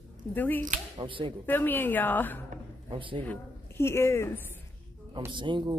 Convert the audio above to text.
Do he? I'm single. Fill me in, y'all. I'm single. He is. I'm single.